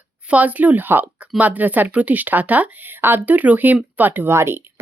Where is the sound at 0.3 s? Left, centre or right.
Right.